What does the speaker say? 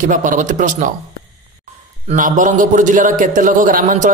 ଦେଖିବା ପରବର୍ତ୍ତୀ ପ୍ରଶ୍ନ। ନବରଙ୍ଗପୁର ଜିଲ୍ଲାର କେତେ ଲୋକ ଗ୍ରାମାଞ୍ଚଳ?